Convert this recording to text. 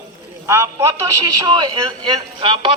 পথ শিশু।